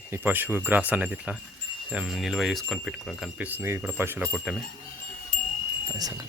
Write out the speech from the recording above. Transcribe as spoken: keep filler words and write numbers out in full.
ఈ పశువు గ్రాస్ అనేది ఇట్లా ఉమ్, నిల్వ చేసుకొని పెట్టుకోవడం కనిపిస్తుంది. ఇది కూడా పశువుల కొట్టమే. అది సంగతి.